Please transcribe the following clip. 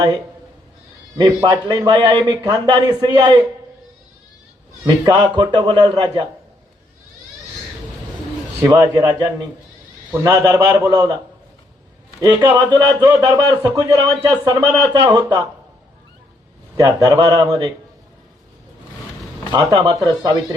आहे, मी पाटलीनबाई आहे, मी खानदानी स्त्री आहे, मी का खोटं बोलाल राजा? शिवाजी राजांनी पुन्हा दरबार बोलावला. एका बाजूला जो दरबार सखुजीरावांच्या सन्मानाचा होता, त्या दरबारामध्ये आता मात्र सावित्री.